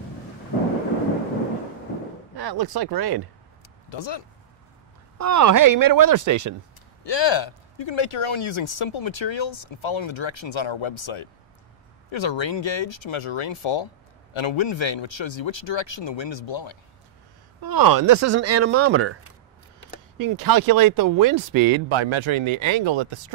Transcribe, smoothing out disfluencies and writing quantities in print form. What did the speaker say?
That looks like rain. Does it? Oh, hey, you made a weather station. Yeah, you can make your own using simple materials and following the directions on our website. Here's a rain gauge to measure rainfall, and a wind vane which shows you which direction the wind is blowing. Oh, and this is an anemometer. You can calculate the wind speed by measuring the angle that the